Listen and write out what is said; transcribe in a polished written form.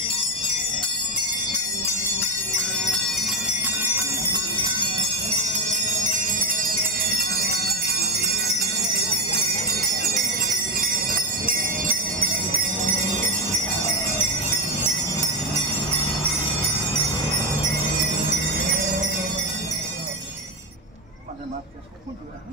(no speech)